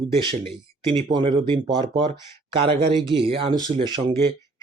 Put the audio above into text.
দেশে নেই। তিনি 15 দিন পর পর কারাগারে গিয়ে আনিসুলের সঙ্গে